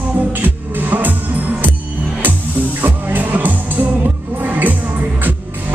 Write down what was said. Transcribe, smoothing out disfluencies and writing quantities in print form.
Trying hard to look like Gary Cooper.